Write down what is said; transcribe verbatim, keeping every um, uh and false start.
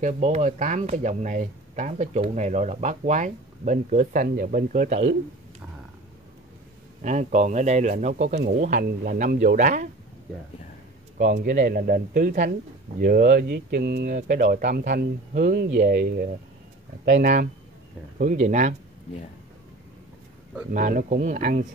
Cái bố tám cái dòng này, tám cái trụ này gọi là bát quái, bên cửa xanh và bên cửa tử. À. À, còn ở đây là nó có cái ngũ hành là năm vồ đá. Yeah. Còn cái đây là đền Tứ Thánh, dựa dưới chân cái đồi Tam Thanh hướng về Tây Nam, yeah. Hướng về Nam. Yeah. Mà nó cũng ăn.